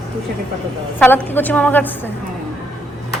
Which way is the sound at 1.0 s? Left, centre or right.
Centre.